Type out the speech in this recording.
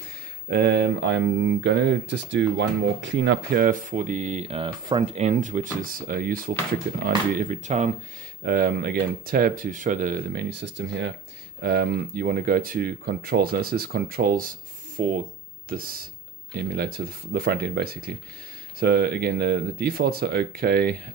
I'm going to just do one more cleanup here for the front end, which is a useful trick that I do every time. Again, tab to show the menu system here. You want to go to controls. Now this is controls for this emulator, the front end basically. So again, the defaults are okay.